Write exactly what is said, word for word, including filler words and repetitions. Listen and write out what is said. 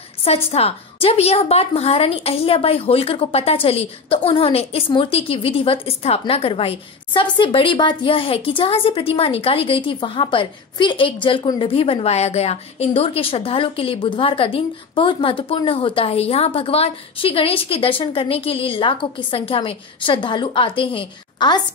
सच था। जब यह बात महारानी अहिल्याबाई होलकर को पता चली तो उन्होंने इस मूर्ति की विधिवत स्थापना करवाई। सबसे बड़ी बात यह है कि जहां से प्रतिमा निकाली गई थी वहां पर फिर एक जलकुंड भी बनवाया गया। इंदौर के श्रद्धालुओं के लिए बुधवार का दिन बहुत महत्वपूर्ण होता है। यहाँ भगवान श्री गणेश के दर्शन करने के लिए लाखों की संख्या में श्रद्धालु आते हैं। आज।